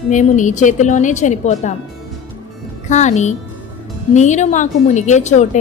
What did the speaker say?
మేము నీ చేతిలోనే చనిపోతాం. కానీ నీరు మాకు మునిగే చోటే.